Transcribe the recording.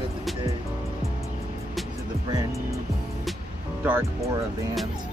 Of the day. These are the brand new Dark Aura Vans.